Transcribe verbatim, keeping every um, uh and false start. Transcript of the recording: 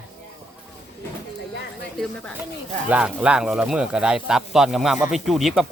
ล่างล่างเราละมือก็ได้ตับตอนงามๆเอาไปจูดิบกับ